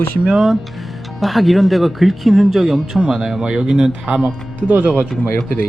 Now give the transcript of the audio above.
보시면 막 이런 데가 긁힌 흔적이 엄청 많아요. 막 여기는 다 막 뜯어져 가지고 막 이렇게 돼.